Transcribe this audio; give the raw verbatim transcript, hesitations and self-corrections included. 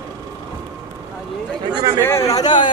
Thank you ma'am.